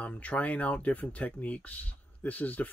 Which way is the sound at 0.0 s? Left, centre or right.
Left.